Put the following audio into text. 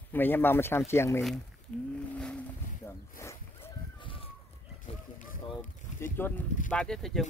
មីខ្ញុំបានមួយឆ្នាំជាងមី ចឹងធ្វើជាម៉ូតូជាជនដាច់ទេធ្វើជើង។